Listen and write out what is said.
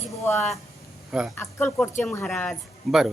बुवा, अक्कलकोटचे महाराज. बरं.